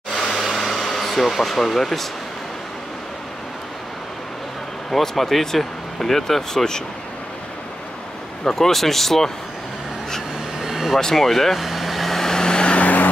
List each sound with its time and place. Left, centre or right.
0.1 s air conditioning: centre
4.9 s speech: centre
8.5 s speech: centre
10.6 s air conditioning: centre
11.1 s vehicle: centre; by 12.8 s left
12.8 s vehicle: left